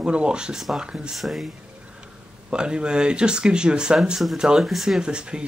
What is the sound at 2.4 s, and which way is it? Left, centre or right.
Speech, centre.